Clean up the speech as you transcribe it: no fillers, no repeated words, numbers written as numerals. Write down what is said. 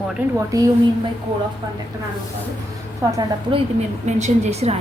Important. What you mean by code of conduct అని అడుగుతారు. So అట్లాంటప్పుడు ఇది మీరు మెన్షన్ చేసి రాయండి.